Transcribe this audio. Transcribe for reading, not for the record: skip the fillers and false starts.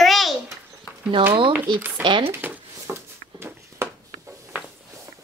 Gray. No, it's N.